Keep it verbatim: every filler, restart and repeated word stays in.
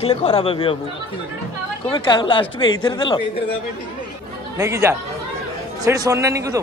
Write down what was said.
ଦେଖିଲେ ଖରାପ ଭାବିବ ମୁଁ। କବେ ଲାଷ୍ଟକୁ ଏଇଥିରେ ଦେଲ। ନେଇକି ଯା ସେଠି ସୋନାନୀକୁ ଦବୁ।